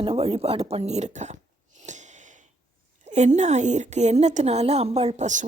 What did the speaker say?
வழிபாடு பண்ணியிருக்கா. என்ன ஆகியிருக்கு, என்னத்தினால அம்பாள் பசு